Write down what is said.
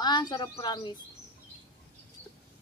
Ah, sarap, promise.